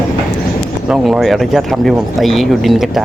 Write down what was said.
ร่องรอยอารยธรรมที่ผมตีอยู่ดินกระจาย